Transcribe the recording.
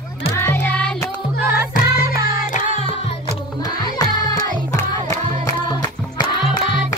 मायालुको।